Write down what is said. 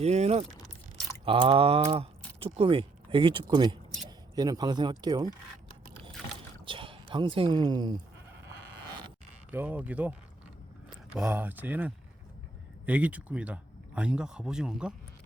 얘는 아, 쭈꾸미, 애기 쭈꾸미. 얘는 방생할게요. 자, 방생. 여기도 와, 얘는 애기 쭈꾸미다. 아닌가? 갑오징어인가?